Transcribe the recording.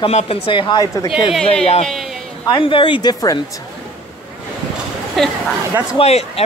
Come up and say hi to the kids. I'm very different. That's why.